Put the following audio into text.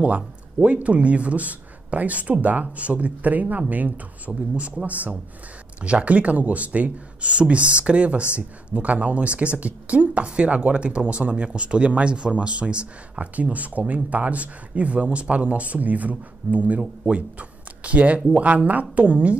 Vamos lá, 8 livros para estudar sobre treinamento, sobre musculação. Já clica no gostei, subscreva-se no canal, não esqueça que quinta-feira agora tem promoção na minha consultoria, mais informações aqui nos comentários e vamos para o nosso livro número 8, que é o Anatomia.